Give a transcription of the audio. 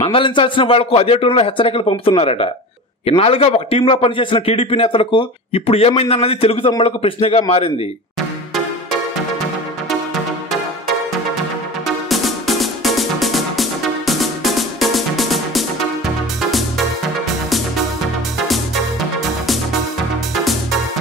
మందలించాల్సిన వాళ్లకు అదే టోన్లో హెచ్చరికలు పంపుతున్నారట. ఇన్నాళ్లుగా ఒక టీంలో పనిచేసిన టీడీపీ నేతలకు ఇప్పుడు ఏమైందన్నది తెలుగు తమ్ముళ్లకు ప్రశ్నగా మారింది.